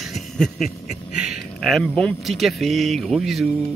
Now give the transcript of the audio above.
Un bon petit café, gros bisous.